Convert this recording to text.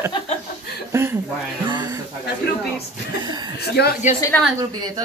Bueno, esto se ha Las groupies. Yo soy la más groupie de todas.